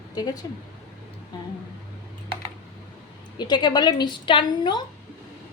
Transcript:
দেখেছেন? হ্যাঁ, এটাকে বলে মিষ্টান্ন।